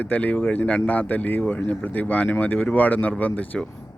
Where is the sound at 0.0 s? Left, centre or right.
Left.